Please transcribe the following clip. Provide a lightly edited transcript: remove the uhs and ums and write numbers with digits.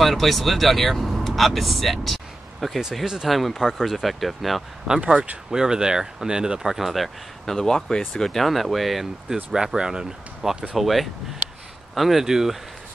Find a place to live down here, I'd be set. Okay, so here's the time when parkour is effective. Now, I'm parked way over there on the end of the parking lot there. Now the walkway is to go down that way and do this wrap around and walk this whole way. I'm gonna do